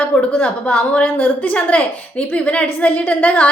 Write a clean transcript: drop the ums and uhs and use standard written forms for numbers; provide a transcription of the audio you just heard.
കൊടുക്കുന്നു. അപ്പൊ ഭാമ പറയാൻ, നിർത്തി ചന്ദ്രേ, നീ ഇപ്പൊ ഇവനെ അടിച്ചു തല്ലിയിട്ട് എന്താ?